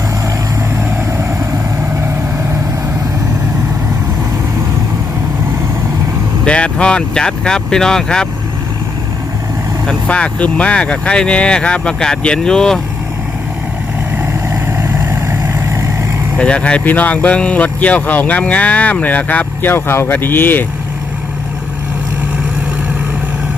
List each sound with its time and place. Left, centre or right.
6.4 s speech: centre
9.8 s speech: centre
15.3 s vehicle: right
16.4 s speech: centre
19.7 s speech: left